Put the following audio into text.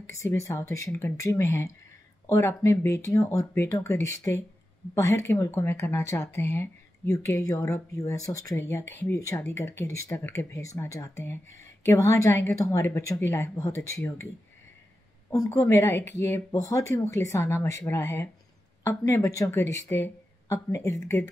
किसी भी south Asian country में हैं और अपने बेटियों और बेटों के रिश्ते बाहर के मुल्कों में करना चाहते हैं, यूके, यूरोप, यूएस, ऑस्ट्रेलिया, कहीं भी शादी करके रिश्ता करके भेजना चाहते हैं कि वहाँ जाएंगे तो हमारे बच्चों की लाइफ बहुत अच्छी होगी, उनको मेरा एक ये बहुत ही मुखलिसाना मशवरा है, अपने बच्चों के रिश्ते अपने इर्द गिर्द।